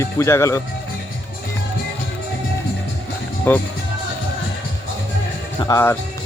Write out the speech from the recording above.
পূজা গেল হোক। আর।